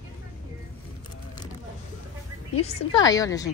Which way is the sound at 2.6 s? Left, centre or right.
Centre.